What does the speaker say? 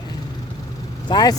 ซ้าย